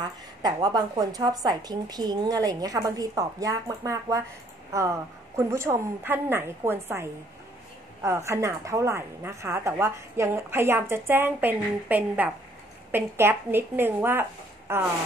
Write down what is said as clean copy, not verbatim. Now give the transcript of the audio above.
แต่ว่าบางคนชอบใส่ทิ้งๆอะไรอย่างเงี้ยค่ะบางทีตอบยากมากๆว่า คุณผู้ชมท่านไหนควรใส่ ขนาดเท่าไหร่นะคะแต่ว่ายังพยายามจะแจ้งเป็นแบบเป็นแก๊ปนิดนึงว่า